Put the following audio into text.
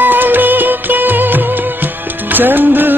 के। चंद।